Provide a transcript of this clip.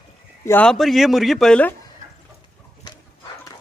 यहाँ पर ये मुर्गी पहले।